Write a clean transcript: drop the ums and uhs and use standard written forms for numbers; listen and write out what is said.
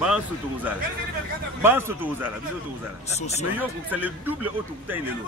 Banso tokozala, banso tokozala, biso tokozala. Mais yo okokisa le double oyo tokutani lelo.